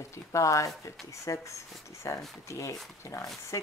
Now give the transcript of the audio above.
55, 56, 57, 58, 59, 60.